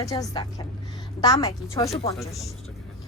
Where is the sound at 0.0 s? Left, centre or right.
Centre.